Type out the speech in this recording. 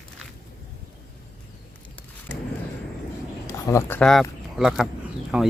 เอาละครับเอาละครับเอา